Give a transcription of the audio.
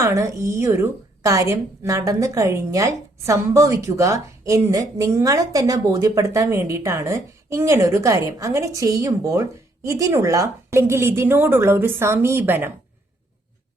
ആണ് ഈ ഒരു കാര്യം നടന്നു കഴിഞ്ഞാൽ സംഭവിക്കുക എന്ന് നിങ്ങളെ തന്നെ ബോധ്യപ്പെടുത്താൻ വേണ്ടിയിട്ടാണ് ഇങ്ങനൊരു കാര്യം. അങ്ങനെ ചെയ്യുമ്പോൾ ഇതിനുള്ള അല്ലെങ്കിൽ ഇതിനോടുള്ള ഒരു സമീപനം.